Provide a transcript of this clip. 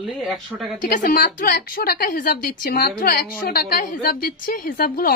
100 টাকা, ঠিক আছে, মাত্র 100 টাকায় হিজাব দিচ্ছি, মাত্র 100 টাকায় হিজাব দিচ্ছি। হিজাবগুলো।